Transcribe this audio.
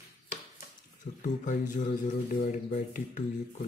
So 2500 divided by T2 equal.